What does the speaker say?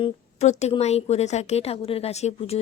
প্রত্যেক মাই করে থাকে ঠাকুরের কাছে পুজো।